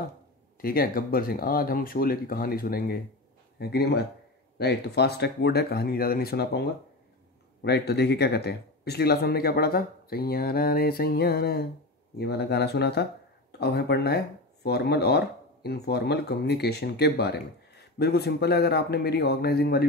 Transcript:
ठीक है, गब्बर सिंह। आज हम शोले की कहानी सुनेंगे, है कि नहीं बात? राइट। तो fast track board है, कहानी ज़्यादा नहीं सुना पाऊंगा, राइट। तो देखिए क्या कहते हैं, पिछली क्लास में हमने क्या पढ़ा था, सैयारा रे सैयारा, ये वाला गाना सुना था। तो अब हमें पढ़ना है फॉर्मल और इनफॉर्मल कम्युनिकेशन के बारे में। बिल्कुल सिंपल है, अगर आपने मेरी ऑर्गेनाइजिंग वाली